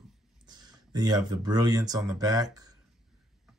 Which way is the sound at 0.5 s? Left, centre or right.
Centre.